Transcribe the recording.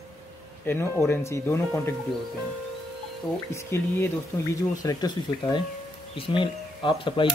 NO और NC दोनों contact दिए होते हैं। तो इसके लिए दोस्तों ये जो सेलेक्टर स्विच होता है इसमें आप सप्लाई।